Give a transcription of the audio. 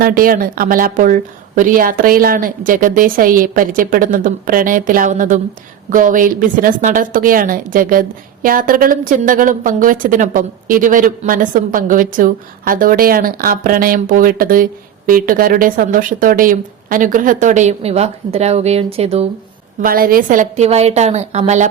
നടിയാണ് അമല പോൾ. ഒരു യാത്രയിലാണ് ജഗത് ദേശായിയെ പരിചയപ്പെടുന്നതും പ്രണയത്തിലാവുന്നതും. ഗോവയിൽ ബിസിനസ് നടത്തുകയാണ് ജഗത്. യാത്രകളും ചിന്തകളും പങ്കുവച്ചതിനൊപ്പം ഇരുവരും മനസ്സും പങ്കുവച്ചു. അതോടെയാണ് ആ പ്രണയം പൂവിട്ടത്. വീട്ടുകാരുടെ സന്തോഷത്തോടെയും അനുഗ്രഹത്തോടെയും വിവാഹിതരാവുകയും ചെയ്തു. വളരെ സെലക്റ്റീവായിട്ടാണ് അമല.